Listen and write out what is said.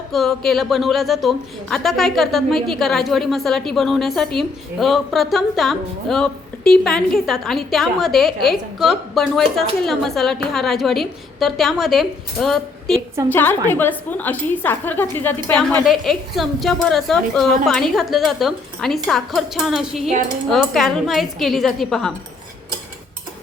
केला बनवला जातो. आता काय करतात माहिती का, राजवाडी मसाला टी बनवण्यासाठी प्रथमतः टी पॅन घेतात आणि त्यामध्ये 1 कप बनवायचा असेल ना मसाला टी हा राजवाडी, तर त्यामध्ये एक चमचा 4 टेबलस्पून अशी ही साखर घातली जाते. त्यामध्ये एक चमचाभर असं पाणी घातलं जातं आणि साखर छान अशी ही कॅरमलाइज केली जाते पहा.